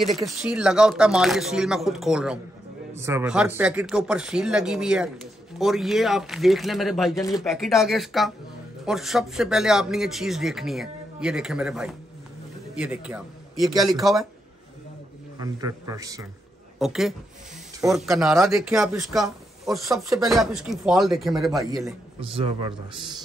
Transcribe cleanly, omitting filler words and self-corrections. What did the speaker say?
ये देखिए, सील लगा होता है माल, ये सील मैं खुद खोल रहा हूँ। हर पैकेट के ऊपर सील लगी हुई है। और ये आप देख लें मेरे भाईजान, ये पैकेट आ गया इसका। और सबसे पहले आपने ये चीज देखनी है, ये देखें मेरे भाई, ये देखिए आप, ये क्या लिखा हुआ है? 100%। ओके। और किनारा देखें आप इसका, और सबसे पहले आप इसकी फॉल देखें मेरे भाई, ये ले। जबरदस्त।